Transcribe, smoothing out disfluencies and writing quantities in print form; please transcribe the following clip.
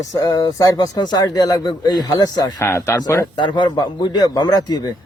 4-5 খান চাষ দেওয়া লাগবে এই হালের চাষ। হ্যাঁ, তারপর? তারপর বুঝে বামরাতে হবে।